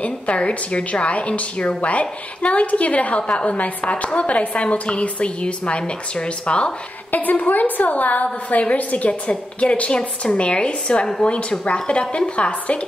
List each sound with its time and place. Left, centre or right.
0.0 s a woman's voice: left
7.1 s a woman's voice: left